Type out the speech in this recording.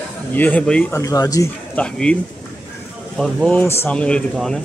ये है भाई अलराजी तहवील और वो सामने वाली दुकान है।